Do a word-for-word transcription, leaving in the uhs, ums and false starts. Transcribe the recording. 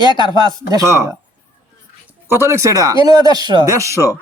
এক আর পাঁচ দেড়শো। হ্যাঁ। কত লিখছে এটা? এনেও দেড়শো। দেড়শো।